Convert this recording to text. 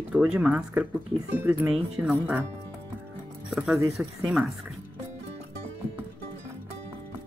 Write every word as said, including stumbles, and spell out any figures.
Tô de máscara porque simplesmente não dá pra fazer isso aqui sem máscara.